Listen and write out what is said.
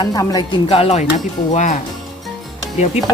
ทำอะไรกินก็อร่อยนะพี่ปูว่า เดี๋ยวพี่ปู